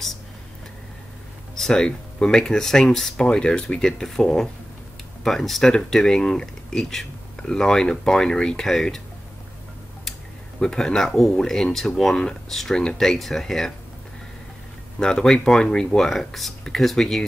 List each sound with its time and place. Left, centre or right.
1.5 s speech: centre
10.6 s speech: centre
15.0 s speech: centre